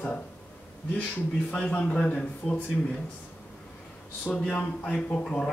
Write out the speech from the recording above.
This should be 540 mils. Sodium hypochlorite.